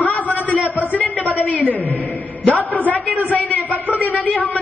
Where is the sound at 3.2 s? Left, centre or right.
Left.